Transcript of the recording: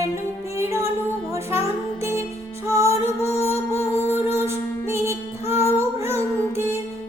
পীড়ন অশান্তি, সর্বপৌরুষ মিথ্যা ও ভ্রান্তি।